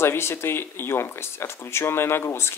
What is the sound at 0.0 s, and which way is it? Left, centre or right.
Speech, left.